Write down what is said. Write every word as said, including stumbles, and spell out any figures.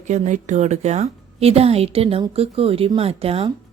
ഒന്ന് ഇട്ട് കൊടുക്കുക. ഇതായിട്ട് നമുക്ക് കോരി മാറ്റാം.